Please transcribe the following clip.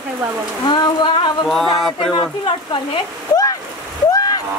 हाँ वाह बाप रे बाप। अथी लटकल है।